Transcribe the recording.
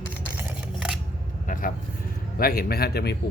นะครับ และเห็นไหมฮะจะมีปุ่ม